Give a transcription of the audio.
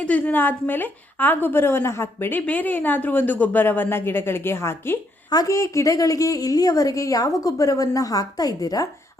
15 ದಿನ ಆದಮೇಲೆ ಆ ಗೊಬ್ಬರವನ್ನು ಹಾಕಬೇಡಿ, ಬೇರೆ ಏನಾದರೂ ಒಂದು ಗೊಬ್ಬರವನ್ನು ಗಿಡಗಳಿಗೆ ಹಾಕಿ. ಹಾಗೆಯೇ ಗಿಡಗಳಿಗೆ ಇಲ್ಲಿಯವರೆಗೆ ಯಾವ ಗೊಬ್ಬರವನ್ನು ಹಾಕ್ತಾ ಇದ್ದೀರಾ?